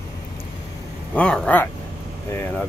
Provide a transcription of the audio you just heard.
All right, and I've